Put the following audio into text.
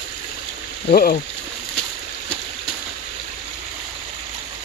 Uh-oh.